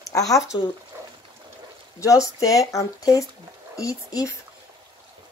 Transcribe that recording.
I have to just stir and taste it if.